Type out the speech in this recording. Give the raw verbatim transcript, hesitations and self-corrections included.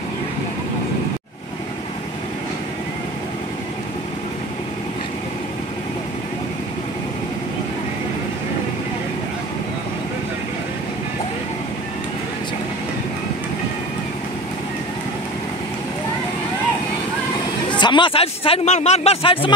समा side side मार मार मार साइड से।